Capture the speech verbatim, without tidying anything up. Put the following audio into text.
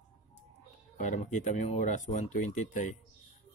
Para makita mo yung oras, one twenty-three.